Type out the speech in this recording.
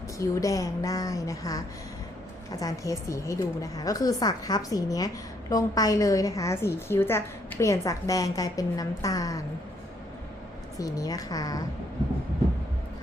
คิ้วแดงได้นะคะ อาจารย์ test สีให้ดูนะคะ ก็คือสักทับสีนี้ลงไปเลยนะคะ สีคิ้วจะเปลี่ยนจากแดงกลายเป็นน้ำตาล สีนี้นะคะ